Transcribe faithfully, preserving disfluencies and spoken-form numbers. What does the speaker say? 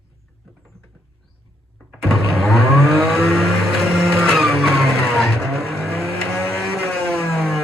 (no speech)